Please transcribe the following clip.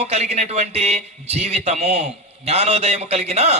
కలిగినటువంటి జీవితము, జ్ఞానోదయము కలిగిన.